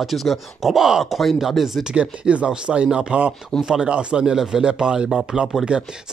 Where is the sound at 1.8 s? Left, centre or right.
Right.